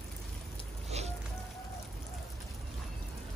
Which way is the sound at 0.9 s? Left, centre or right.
Centre.